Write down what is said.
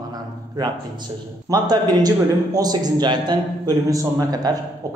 Rabbin sözü. Matta 1. bölüm 18. ayetten bölümün sonuna kadar.